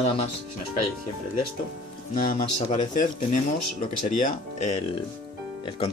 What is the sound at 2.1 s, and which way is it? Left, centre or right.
Speech, left.